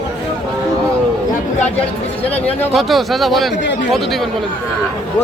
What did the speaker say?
কত চাচা বলেন, কত দিবেন বলেন?